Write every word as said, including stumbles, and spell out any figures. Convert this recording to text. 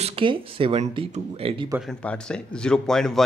उसके seventy to eighty percent part से zero point one.